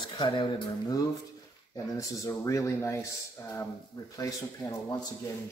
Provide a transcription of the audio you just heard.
Cut out and removed. And then this is a really nice replacement panel, once again.